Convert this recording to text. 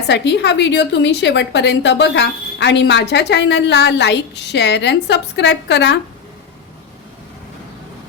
त्यासाठी हा व्हिडिओ तुम्ही शेवटपर्यंत बघा आणि माझ्या चॅनलला like, share and subscribe करा.